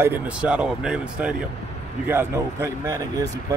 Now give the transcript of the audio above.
Right in the shadow of Neyland Stadium. You guys know who Peyton Manning is. He played.